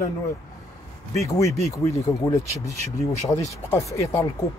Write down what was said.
بيكوي بيكوي اللي كنقول تشبلي تشبلي، واش غادي تبقى في إطار ال.